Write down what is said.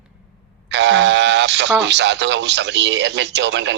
ครับ ครับผม สาธุครับผม สวัสดีแอดมินโจเหมือนกัน